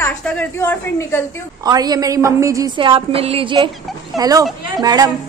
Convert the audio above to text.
नाश्ता करती हूँ और फिर निकलती हूँ। और ये मेरी मम्मी जी से आप मिल लीजिए। Hello madam.